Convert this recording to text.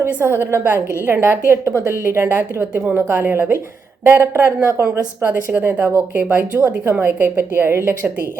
Service സഹകരണ ബാങ്കിൽ 2008 മുതൽ 2023 കാലയളവിൽ ഡയറക്ടറായിരുന്ന കോൺഗ്രസ് പ്രാദേശിക നേതാവ് ഒ.കെ. ബൈജു അധികമായി കൈപ്പറ്റിയ 7 ലക്ഷത്തി